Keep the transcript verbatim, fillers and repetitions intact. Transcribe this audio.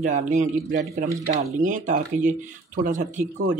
डाल लिए हैं जी, ब्रेड क्रम्स डाल लिए हैं ताकि ये थोड़ा सा थिक हो।